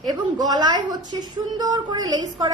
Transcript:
এবং গলায় হচ্ছে সুন্দর করে লেস করা।